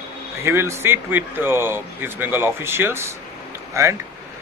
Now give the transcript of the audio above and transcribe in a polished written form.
He will sit with East Bengal officials and